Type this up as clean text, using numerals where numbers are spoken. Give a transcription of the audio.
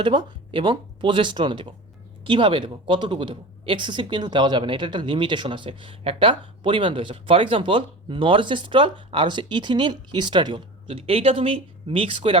দেবো এবং প্রোজেস্টেরনও দেবো। কীভাবে দেবো, কতটুকু দেবো? এক্সেসিভ কিন্তু দেওয়া যাবে না, এটা একটা লিমিটেশন আছে, একটা পরিমাণ রয়েছে। ফর এক্সাম্পল নরজেস্ট্রল আর হচ্ছে ইথিনিল ইস্ট্রাডিওল, যদি এইটা তুমি মিক্স করে।